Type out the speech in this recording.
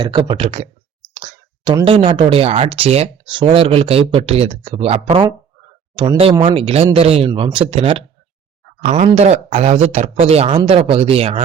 வரையறுக்கப்பட்டிருக்கு. தொண்டை நாட்டுடைய ஆட்சியை சோழர்கள் கைப்பற்றியதுக்கு அப்புறம் தொண்டைமான் இளந்திரையனின் வம்சத்தினர் ஆந்திர, அதாவது தற்போதைய ஆந்திர பகுதியை